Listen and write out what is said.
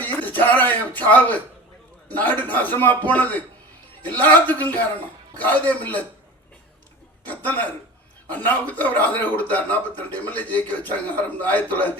இந்த சாராயம் சாவு, நாடு நாசமா போனது, எல்லாத்துக்கும் காரணம் காயிதே மில்லத் கத்தனார். அண்ணாவுக்கு தான் அவர் ஆதரவு கொடுத்தார். 42 எம்எல்ஏ ஜெயிக்க வச்சாங்க 1900.